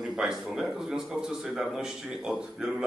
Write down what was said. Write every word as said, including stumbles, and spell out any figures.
Państwo, my jako Związkowcy Solidarności od wielu lat